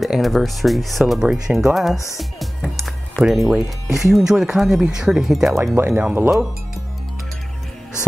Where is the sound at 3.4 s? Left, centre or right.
Centre.